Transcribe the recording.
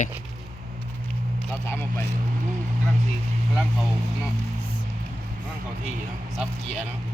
สับสามออกไป กำลังสิกำลังเขาเนาะ กำลังเขาที่เนาะสับเกียร์เนาะ